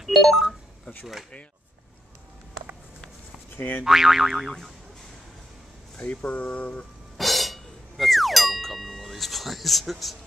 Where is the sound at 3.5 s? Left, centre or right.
Left.